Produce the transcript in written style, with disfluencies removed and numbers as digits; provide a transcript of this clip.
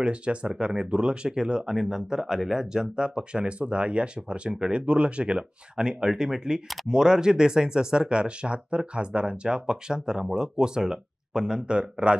त्यावेळेसच्या सरकारने दुर्लक्ष केलं आणि नंतर आलेल्या जनता पक्षाने सुद्धा या शिफारशींकडे दुर्लक्ष केलं आणि अल्टिमेटली मोरारजी देसाईंचं सरकार 76 खासदारांच्या पक्षांतरामुळे कोसळलं. पण नंतर.